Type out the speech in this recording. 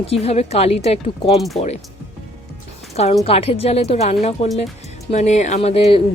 কিভাবে কালিটা একটু কম পড়ে। কারণ কাঠের জালে তো রান্না করলে মানে আমাদের।